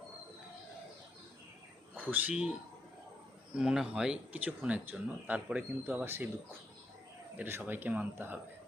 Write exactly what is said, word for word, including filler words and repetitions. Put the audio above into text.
খুশি মনে হয় কিছুক্ষণের জন্য, তারপরে কিন্তু আবার সেই দুঃখ, এটা সবাইকে মানতে হবে।